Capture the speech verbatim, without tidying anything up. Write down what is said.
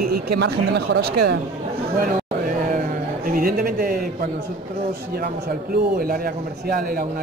y qué margen de mejora os queda? Bueno, eh, evidentemente cuando nosotros llegamos al club, el área comercial era un